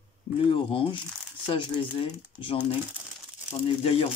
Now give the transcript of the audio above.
Bleu orange, ça je les ai, j'en ai. J'en ai d'ailleurs.